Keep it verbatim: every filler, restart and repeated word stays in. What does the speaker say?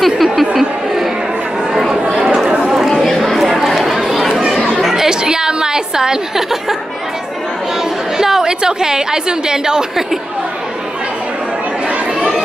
It's, yeah, my son. No, it's okay. I zoomed in, don't worry.